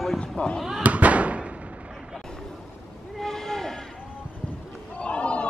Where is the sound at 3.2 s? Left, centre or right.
Centre.